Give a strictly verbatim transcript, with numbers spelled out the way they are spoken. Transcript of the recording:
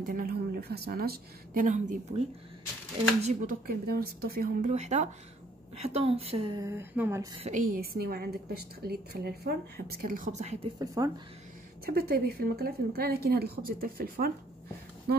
درنا لهم le façonnage، درنا لهم des boules. نجيبو دوك نبداو نصبطو فيهم بالوحدة، نحطوهم في normal في اي سنيوه عندك باش اللي تدخل الفرن، parce que هذا الخبز راح يطيب في الفرن. تحبي طيبيه في المقله في المقله، لكن هذا الخبز يطيب في الفرن.